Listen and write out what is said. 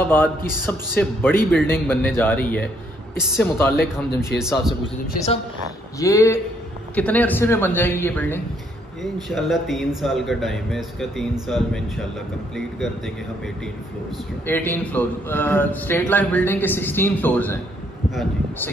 आबाद की सबसे बड़ी बिल्डिंग बनने जा रही है, इससे मुतालिक हम जमशेद साहब से पूछते हैं। जमशेद साहब, ये कितने अरसे में बन जाएगी ये बिल्डिंग? ये इंशाल्लाह 3 साल का टाइम है इसका, 3 साल में इंशाल्लाह कंप्लीट कर देंगे हम 18 floors. 18 floor. State life building के 16 फ्लोर्स हैं। हाँ जी।